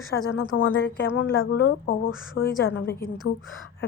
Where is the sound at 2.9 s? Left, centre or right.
Centre.